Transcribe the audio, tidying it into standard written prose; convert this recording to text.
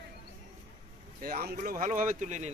এই আমগুলো ভালোভাবে তুলে নিন।